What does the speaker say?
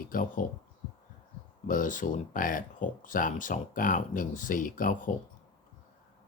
96 เบอร์ 0863291496